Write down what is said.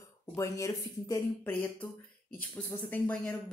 O banheiro fica inteirinho preto. E, tipo, se você tem banheiro